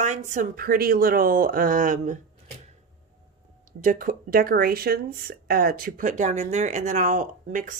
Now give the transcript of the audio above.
Find some pretty little decorations to put down in there, and then I'll mix